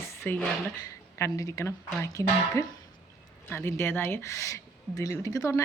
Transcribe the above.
ചെയ്യാണ്ട് കണ്ടിരിക്കണം. ബാക്കി നമുക്ക് അതിന്റേതായ ഇതിൽ എനിക്ക് തോന്നുന്ന.